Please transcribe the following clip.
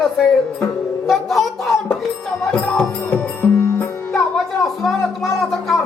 असेल तर तो तो नीच वज्रासूर. त्या वज्रासुरानं तुम्हाला जर का